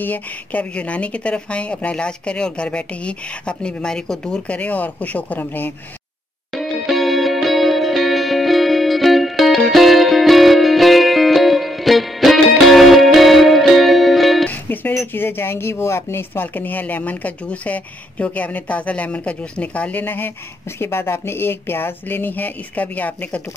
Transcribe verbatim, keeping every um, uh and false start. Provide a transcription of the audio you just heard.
है कि आप यूनानी की तरफ आएँ, अपना इलाज करें और घर बैठे ही अपनी बीमारी को दूर करें और खुश व खुर्रम रहें। इसमें जो चीज़ें जाएंगी वो आपने इस्तेमाल करनी है। लेमन का जूस है जो कि आपने ताज़ा लेमन का जूस निकाल लेना है। उसके बाद आपने एक प्याज लेनी है, इसका भी आपने कद्दू।